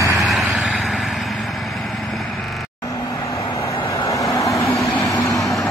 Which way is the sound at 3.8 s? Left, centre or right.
Left.